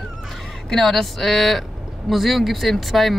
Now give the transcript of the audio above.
Genau, das Museum gibt es eben zweimal.